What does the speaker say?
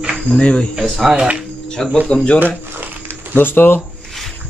नहीं भाई। ऐसा हाँ यार, छत बहुत कमजोर है दोस्तों।